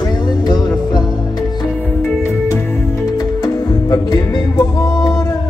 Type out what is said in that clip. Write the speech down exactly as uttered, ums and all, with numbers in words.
Trailing butterflies. Uh, give me water.